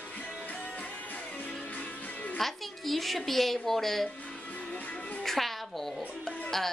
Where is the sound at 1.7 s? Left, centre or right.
Left.